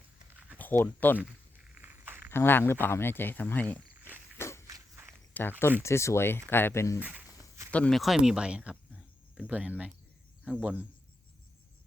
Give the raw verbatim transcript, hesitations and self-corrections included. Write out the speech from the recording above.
โคนต้น ข้างล่างหรือเปล่าไม่แน่ใจทำให้ จากต้นสวยๆกลายเป็น ต้นไม่ค่อยมีใบนะครับ เพื่อนๆเห็นไหม ข้างบน